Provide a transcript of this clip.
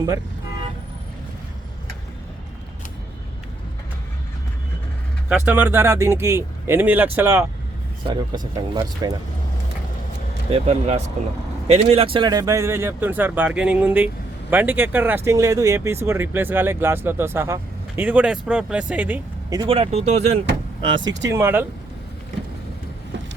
Number. Customer ధర దీనికి 8 లక్షల, సారీ, ఒక సెకండ్, మర్చిపోయినా, పేపర్లు రాసుకున్నా. 8,75,000 చెప్తుంది సార్. బార్గెనింగ్ ఉంది. బండికి ఎక్కడ రస్టింగ్ లేదు, ఏ పీస్ కూడా రిప్లేస్ కాలే, గ్లాసులతో సహా. ఇది కూడా ఎస్ప్రో ప్లస్. ఇది కూడా 2016 మోడల్.